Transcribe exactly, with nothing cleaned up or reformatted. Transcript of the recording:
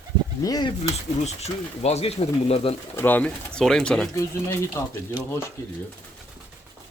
Niye hep Rus, Rus kuşu? Vazgeçmedim bunlardan Rami. Sorayım sana. Gözüme hitap ediyor, hoş geliyor.